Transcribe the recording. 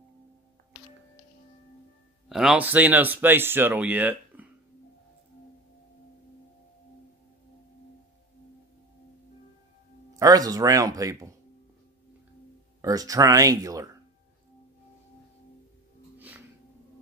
I don't see no space shuttle yet. Earth is round, people. Or it's triangular.